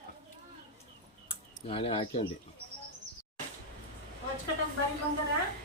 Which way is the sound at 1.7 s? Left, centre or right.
Left.